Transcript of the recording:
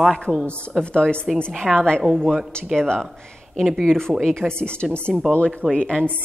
Cycles of those things and how they all work together in a beautiful ecosystem symbolically and